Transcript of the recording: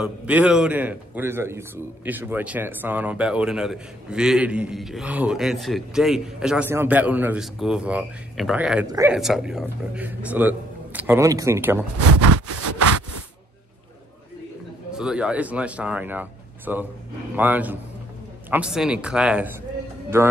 Building. What is up, YouTube? It's your boy Chance On. I'm back with another video. And today, as y'all see, I'm back with another school vlog. And bro, I gotta talk to y'all, bro. So look, hold on, let me clean the camera. So look, y'all, it's lunchtime right now. So mind you, I'm sitting in class during